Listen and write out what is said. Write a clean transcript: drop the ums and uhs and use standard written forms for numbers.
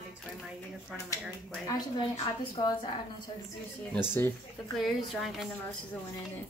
Between my unicorn and my earthquake. After voting, add the skulls to add the tokens you receive. You see? The player who's drawing in the most is the winner.